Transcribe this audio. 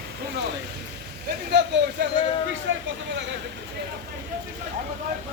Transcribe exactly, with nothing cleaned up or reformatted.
এদিন তো বিশ্বাস কসম।